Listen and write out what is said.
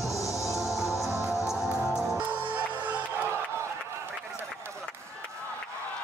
Mereka di sana, kita pulang.